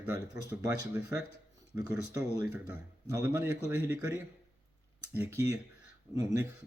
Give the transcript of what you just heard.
Далі. Просто бачили ефект, використовували і так далі. Ну, але в мене є колеги-лікарі, які, ну, в них.